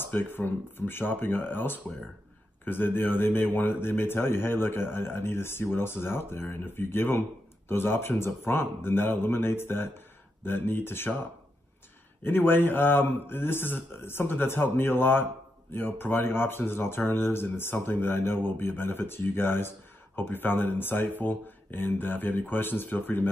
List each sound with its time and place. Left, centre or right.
0.0 s speech: left
12.2 s speech: left